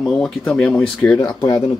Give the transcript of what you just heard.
Mão aqui também, a mão esquerda apoiada no